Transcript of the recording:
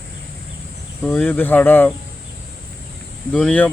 سو ایہہ دیہاڑا دنیا۔